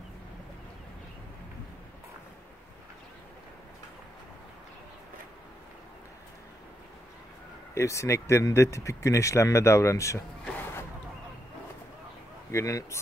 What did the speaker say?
Ev sineklerinde tipik güneşlenme davranışı. Günün